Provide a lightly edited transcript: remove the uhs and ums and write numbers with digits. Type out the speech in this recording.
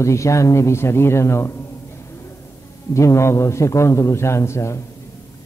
12 anni vi salirono di nuovo secondo l'usanza.